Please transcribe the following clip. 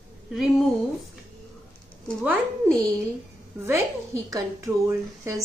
Removed one nail when he controlled his.